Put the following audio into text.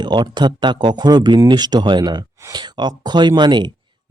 অর্থাৎ তা কখনো বিনষ্ট হয় না। অক্ষয় মানে।